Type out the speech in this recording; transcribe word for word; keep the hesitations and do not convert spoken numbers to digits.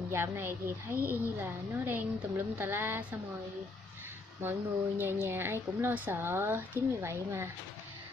Dạo này thì thấy y như là nó đang tùm lum tà la, xong rồi mọi người nhà nhà ai cũng lo sợ, chính vì vậy mà.